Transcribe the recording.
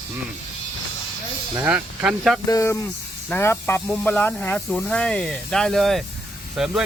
นะฮะคันชักเดิมนะครับ ปรับมุม balance หาศูนย์ให้ได้เลย เสริมด้วย